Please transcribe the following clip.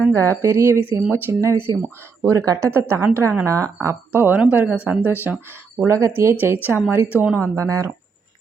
பெரிய விஷயமோ சின்ன விஷயமோ ஒரு கட்டத்தை தாண்டுறாங்கன்னா அப்போ வரும் பாருங்க சந்தோஷம். உலகத்தையே ஜெயிச்சா மாதிரி தோணும் அந்த நேரம்.